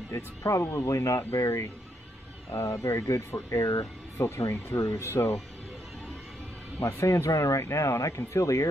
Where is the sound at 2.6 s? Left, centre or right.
Left.